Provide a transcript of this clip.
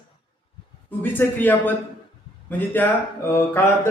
To बीचं क्रियापद म्हणजे त्या काळात.